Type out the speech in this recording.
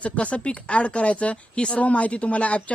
कसं पीक ॲड करायचं, ही सर्व माहिती तुम्हाला ॲपच्या.